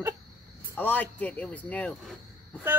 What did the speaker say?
I liked it. It was new. So